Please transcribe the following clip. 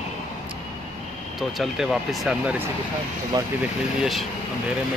तो चलते वापस से अंदर इसी के साथ। तो बाकी देख लीजिए अंधेरे में।